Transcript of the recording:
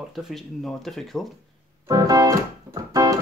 Not difficult.